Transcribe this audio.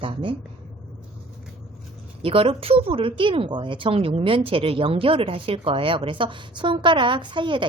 다음에 이거를 큐브를 끼는 거예요. 정육면체를 연결을 하실 거예요. 그래서 손가락 사이에다.